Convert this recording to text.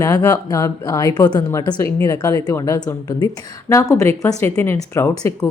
ఇలాగా అయిపోతుందన్నమాట. సో ఇన్ని రకాలైతే వండాల్సి ఉంటుంది. నాకు బ్రేక్ఫాస్ట్ అయితే నేను స్ప్రౌట్స్ ఎక్కువ.